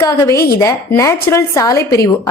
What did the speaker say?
அதுக்காகவே இத நேச்சுரல் சாலை பிரிவு.